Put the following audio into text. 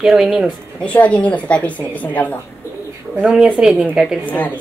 Первый минус. Еще один минус — это апельсин. Апельсин говно. Ну, мне средненький апельсин.